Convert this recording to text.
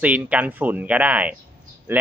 ซีลกันฝุ่นก็ได้